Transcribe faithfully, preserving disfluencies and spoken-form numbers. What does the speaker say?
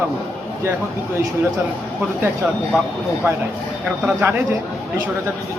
যে এখন কিন্তু এই স্বৈরাচারের পদত্যাগ ছাড়া কোনো উপায় নাই, কারণ তারা জানে যে এই স্বৈরাচার যদি।